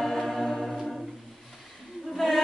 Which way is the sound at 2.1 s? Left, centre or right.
Centre.